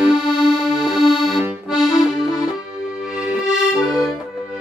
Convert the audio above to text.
(no speech)